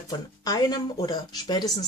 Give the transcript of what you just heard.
Von einem oder spätestens